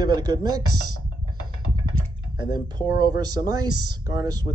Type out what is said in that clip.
Give it a good mix, and then pour over some ice, garnish with